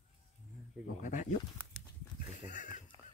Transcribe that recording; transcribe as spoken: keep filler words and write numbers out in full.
Một hai ba vô.